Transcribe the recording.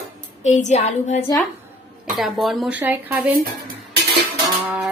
এই যে আলু ভাজা, এটা বরমশাই খাবেন। আর